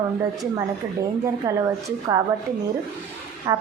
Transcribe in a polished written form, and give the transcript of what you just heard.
ఉండొచ్చు, మనకు డేంజర్ కలవచ్చు. కాబట్టి మీరు ఆ